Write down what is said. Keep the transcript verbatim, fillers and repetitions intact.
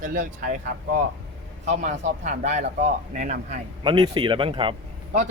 จะเลือกใช้ครับ ก็เข้ามาสอบถามได้แล้วก็แนะนำให้ มันมีสีอะไรบ้างครับ ก็